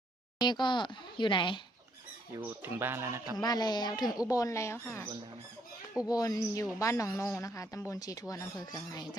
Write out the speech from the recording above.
นี่ก็อยู่ไหน อยู่ถึงบ้านแล้วนะครับ ถึงบ้านแล้วถึงอุบลแล้วค่ะ บนแล้วนะครับ อุบลอยู่บ้านหนองโนนะคะตำบลชีทวนอำเภอเขืองใน